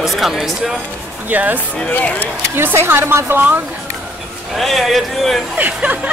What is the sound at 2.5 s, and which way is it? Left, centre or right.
Speech, right.